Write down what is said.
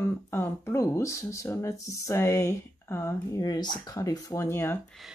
Blues. So let's say here is California.